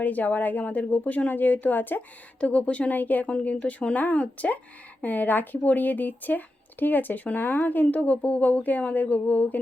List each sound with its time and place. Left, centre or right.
0.0 s a woman's voice: left